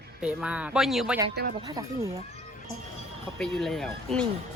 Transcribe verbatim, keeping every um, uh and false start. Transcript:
เป๊ะมาก บ่หยือบ่หยังแต่ว่าบ่พาดักหนี เขาเป๊ะอยู่แล้ว นี่